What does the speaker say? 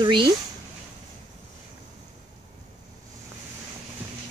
Three.